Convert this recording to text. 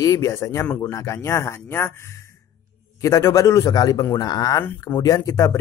Biasanya menggunakannya hanya kita coba dulu sekali penggunaan, kemudian kita beri.